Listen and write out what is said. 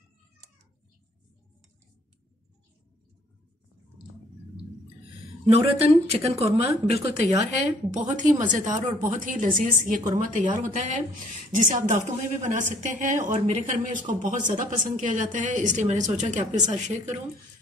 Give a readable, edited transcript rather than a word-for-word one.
नवरत्न chicken korma बिल्कुल तैयार है। बहुत ही मज़ेदार और बहुत ही लजीज ये कोरमा तैयार होता है, जिसे आप दावतों में भी बना सकते हैं और मेरे घर में इसको बहुत ज़्यादा पसंद किया जाता है, इसलिए मैंने सोचा कि आपके साथ शेयर करूं।